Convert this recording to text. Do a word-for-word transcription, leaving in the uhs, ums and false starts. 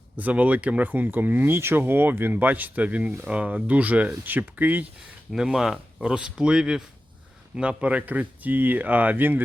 За великим рахунком нічого. Він, бачите, він е, дуже чіпкий, нема розпливів на перекритті. А він.